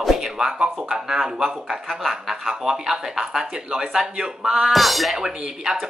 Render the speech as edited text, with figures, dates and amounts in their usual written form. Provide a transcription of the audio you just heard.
ไม่เห็นว่ากล้องโฟกัสหน้าหรือว่าโฟกัสข้างหลังนะคะเพราะว่าพี่อัพสายตาสั้น700สั้นเยอะมากและวันนี้พี่อัพจะ